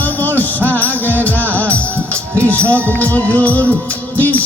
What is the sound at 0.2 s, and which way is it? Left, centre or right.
Music, left.